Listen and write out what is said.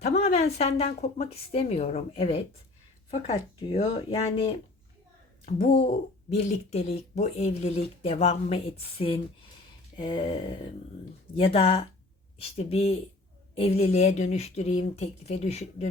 Tamamen senden kopmak istemiyorum, evet. Fakat diyor yani bu birliktelik, bu evlilik devam mı etsin ya da işte bir evliliğe dönüştüreyim, teklife.